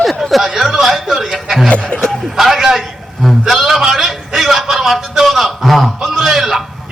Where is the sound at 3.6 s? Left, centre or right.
Centre.